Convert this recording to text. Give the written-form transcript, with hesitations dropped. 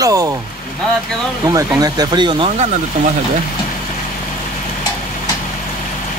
Nada quedó. Hombre, con este frío no dan ganas de tomar cerveza.